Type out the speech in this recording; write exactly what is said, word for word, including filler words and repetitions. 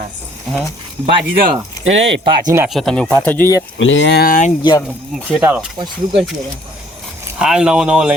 ભાજી દો. એ નહીં, ભાજી નાખશો તમે, ઊભા થજો યાર. લે યાર. શેટારો. પસરું કરશે. હાલ નવો નવો લઈ.